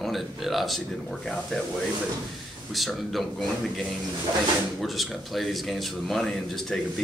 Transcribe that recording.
And it obviously didn't work out that way, but we certainly don't go into the game thinking we're just going to play these games for the money and just take a beat.